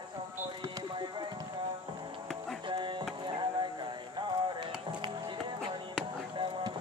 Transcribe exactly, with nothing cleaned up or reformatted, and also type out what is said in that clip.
Some forty in my right cup. Change, yeah, I like I ain't all that. She did money, that one.